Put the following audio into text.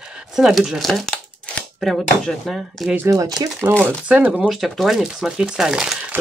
Цена бюджетная. Прям вот бюджетная. Я излила чек, но цены вы можете актуальные посмотреть сами.